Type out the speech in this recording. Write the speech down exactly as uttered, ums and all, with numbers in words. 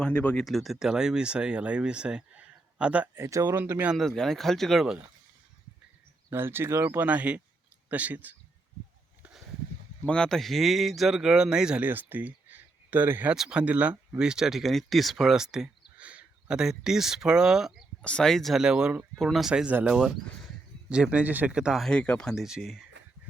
फांदी बघितली होती, त्यालाही वीस आहे, यालाही वीस आहे. आता याच्यावरून तुम्ही अंदाज घ्या. आणि खालची गळ बघा, खालची गळ पण आहे तशीच. मग आता ही जर गळ नाही झाली असती तर ह्याच फांदीला वीसच्या ठिकाणी तीस फळं असते. आता हे तीस फळं साईज झाल्यावर, पूर्ण साईज झाल्यावर झेपण्याची शक्यता आहे का फांदीची?